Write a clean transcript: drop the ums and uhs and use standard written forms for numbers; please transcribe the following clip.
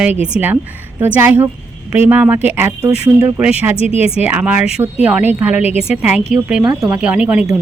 গেছিলাম। তো যাই হোক, প্রেমা আমাকে এত সুন্দর করে সাজিয়ে দিয়েছে, আমার সত্যি অনেক ভালো লেগেছে। Thank you Prema, তোমাকে অনেক অনেক ধন্যবাদ।